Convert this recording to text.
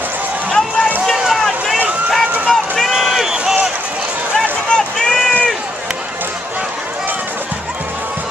Don't let him get by, D! Back him up, D! Back him up, D!